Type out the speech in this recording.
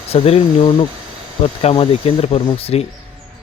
सदरील निवडणूक पथकामध्ये केंद्रप्रमुख श्री.